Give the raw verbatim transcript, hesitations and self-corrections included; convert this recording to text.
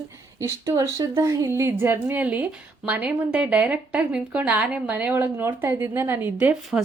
ಇಷ್ಟು ವರ್ಷದ ಇಲ್ಲಿ ಜರ್ನಿಯಲ್ಲಿ ಮನೆ ಮುಂದೆ ಡೈರೆಕ್ಟಾಗಿ ನಿಂತ್ಕೊಂಡು ಆನೆ ಮನೆ ಒಳಗೆ ನೋಡ್ತಾ ಇದ್ದಿದ್ದನ್ನ ನಾನು ಇದೇ ಫಸ್ಟ್.